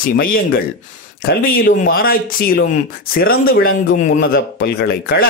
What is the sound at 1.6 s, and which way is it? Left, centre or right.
Speech, left.